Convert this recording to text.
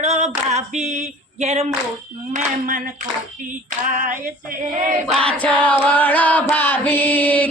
ભાભી, ઘેર મોટું મહેમાન ખોટી થાય છે. પાછળ વળો ભાભી.